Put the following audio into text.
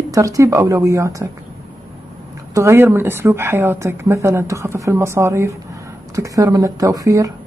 ترتيب أولوياتك، تغير من أسلوب حياتك، مثلا تخفف المصاريف، تكثر من التوفير.